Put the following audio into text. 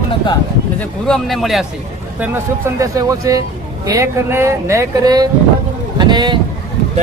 હતા અને જે ગુરુ અમને મળ્યા છે, તો એમનો શુભ સંદેશ એવો છે કે એક ને કરે અને.